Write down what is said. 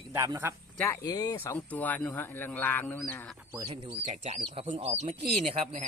ดำนะครับจ้าเอสองตัวนู่นฮะลางๆนู่นนะเปิดให้ดูแกะจะดูครับเพิ่งออกเมื่อกี้เนี่ยครับนะฮะ